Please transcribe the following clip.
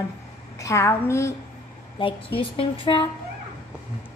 Cow meat, like you, Springtrap?